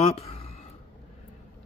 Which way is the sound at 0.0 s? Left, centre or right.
Left.